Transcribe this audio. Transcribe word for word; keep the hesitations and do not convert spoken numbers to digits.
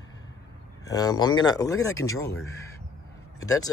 Um, I'm gonna, oh, look at that controller. But that's